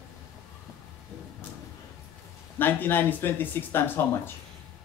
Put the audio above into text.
99 is 26 times how much?